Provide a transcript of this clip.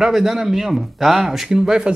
Vai dar na mesma, tá? Acho que não vai fazer